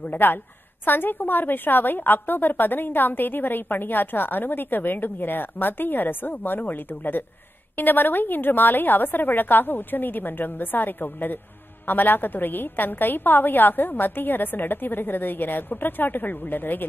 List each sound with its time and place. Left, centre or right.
0.0 s a woman's voice: left